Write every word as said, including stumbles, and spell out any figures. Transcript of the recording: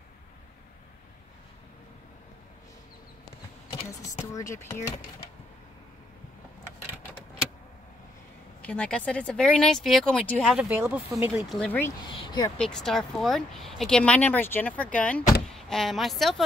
It has a storage up here. Again, like I said, it's a very nice vehicle, and we do have it available for immediate delivery here at Big Star Ford. Again, my number is Jennifer Gunn, and my cell phone